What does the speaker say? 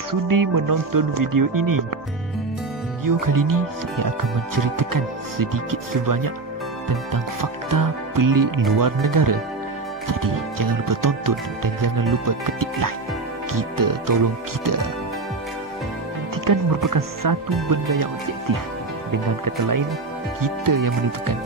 Sudi menonton video ini. Video kali ini saya akan menceritakan sedikit sebanyak tentang fakta pelik luar negara. Jadi jangan lupa tonton dan jangan lupa ketik like. Kita tolong kita. Kecantikan merupakan satu benda yang objektif. Dengan kata lain, kita yang menentukan.